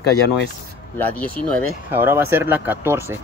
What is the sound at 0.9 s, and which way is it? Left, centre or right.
Speech, centre.